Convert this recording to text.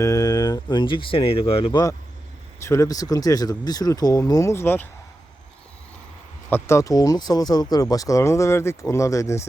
Önceki seneydi galiba. Şöyle bir sıkıntı yaşadık. Bir sürü tohumluğumuz var. Hatta tohumluk salatalıkları başkalarına da verdik. Onlar da edinsin.